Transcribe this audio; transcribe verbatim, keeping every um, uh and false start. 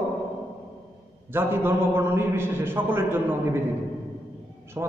জাতি, ধর্ম, বর্ণ নির্বিশেষে সকলের জন্য নিবেদিত। সমাজ।